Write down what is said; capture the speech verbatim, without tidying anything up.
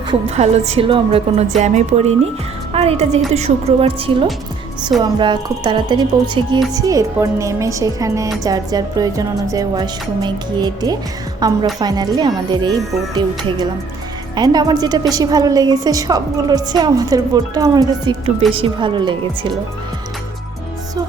খুব ভালো ছিল, আমরা কোনো জ্যামে পড়িনি। আর এটা যেহেতু শুক্রবার ছিল, সো আমরা খুব তাড়াতাড়ি পৌঁছে গিয়েছি। এরপর নেমে সেখানে যার যার প্রয়োজন অনুযায়ী ওয়াশরুমে গিয়ে টিয়ে আমরা ফাইনালি আমাদের এই বোটে উঠে গেলাম। অ্যান্ড আমার যেটা বেশি ভালো লেগেছে সবগুলোর চেয়ে আমাদের বোটটা আমার কাছে একটু বেশি ভালো লেগেছিলো। সো।